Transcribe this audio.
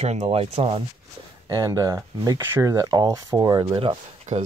Turn the lights on and make sure that all four are lit up, because